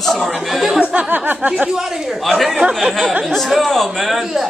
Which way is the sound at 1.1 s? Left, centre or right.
Right.